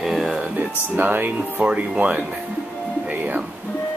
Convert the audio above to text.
And it's 9:41 a.m.